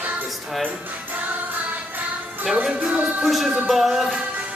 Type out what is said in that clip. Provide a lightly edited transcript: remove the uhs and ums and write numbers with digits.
This time. Now we're going to do those pushes above.